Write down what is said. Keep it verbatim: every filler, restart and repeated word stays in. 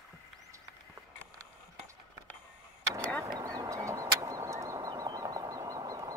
Traffic that day.